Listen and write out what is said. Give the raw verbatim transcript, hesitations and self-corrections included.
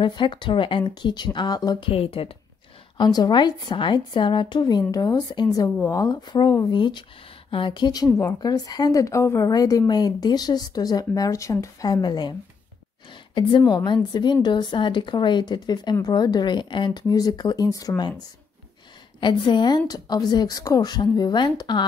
Refectory and kitchen are located. On the right side there are two windows in the wall through which uh, kitchen workers handed over ready-made dishes to the merchant family. At the moment, the windows are decorated with embroidery and musical instruments. At the end of the excursion, we went up.